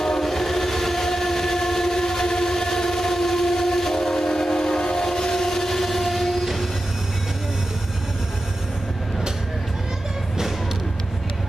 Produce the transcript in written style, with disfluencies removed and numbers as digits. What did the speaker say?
(no speech)